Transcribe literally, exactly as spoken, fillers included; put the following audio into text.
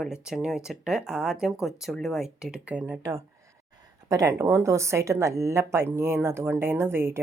വെളിച്ചെണ്ണ ഒഴിച്ചിട്ട് ആദ്യം കൊച്ചുള്ളി വഴറ്റിയെടുക്കുകയാണ് കേട്ടോ. അപ്പോൾ രണ്ട് മൂന്ന് ദിവസമായിട്ട് നല്ല പനിയായിരുന്നു, അതുകൊണ്ടായിരുന്നു വീഡിയോ.